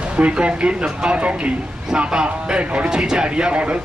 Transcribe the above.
几公斤2包总钱300，免予你试食，你啊五。